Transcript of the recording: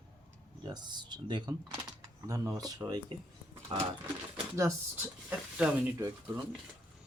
Just দেখুন। ধন্যবাদ সবাইকে। আর জাস্ট একটা মিনিট ওয়েট করুন।